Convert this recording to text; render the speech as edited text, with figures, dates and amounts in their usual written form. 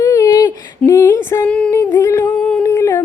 నీ సన్నిధిలో.